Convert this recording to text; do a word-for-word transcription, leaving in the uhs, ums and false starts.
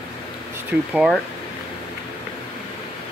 It's two part.